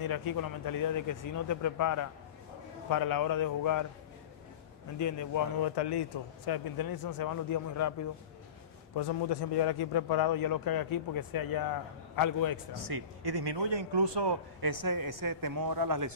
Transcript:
Aquí con la mentalidad de que si no te preparas para la hora de jugar, ¿me entiendes? Wow, no va a estar listo. O sea, el spring training se van los días muy rápido. Por eso me gusta siempre llegar aquí preparado, ya lo que haga aquí, porque sea ya algo extra. Sí, y disminuye incluso ese temor a las lesiones.